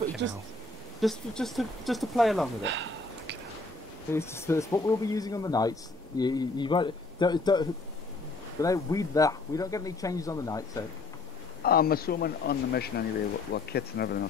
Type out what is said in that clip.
Just to play along with it. It's what we'll be using on the nights. You won't don't we don't get any changes on the night, so. I'm assuming on the mission anyway, what kits and everything are